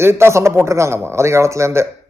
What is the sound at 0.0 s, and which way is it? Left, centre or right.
A man's voice, right.